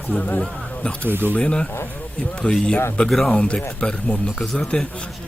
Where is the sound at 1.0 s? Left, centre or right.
Right.